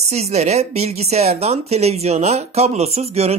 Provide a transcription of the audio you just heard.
Sizlere bilgisayardan televizyona kablosuz görüntü